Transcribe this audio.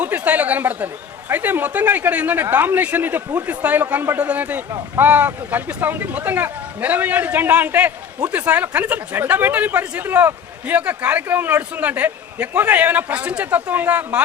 పూర్తి స్థాయిలో కనబడుతుంది. అయితే మొత్తంగా ఇక్కడ ఏంటంటే డామినేషన్ అయితే పూర్తి స్థాయిలో కనబడ్డది అనేది కనిపిస్తా ఉంది. మొత్తంగా నెరవేయాడి జెండా అంటే పూర్తి స్థాయిలో కనీసం జెండా పెట్టని పరిస్థితిలో ఈ యొక్క కార్యక్రమం నడుస్తుందంటే ఎక్కువగా ఏమైనా ప్రశ్నించే తత్వంగా.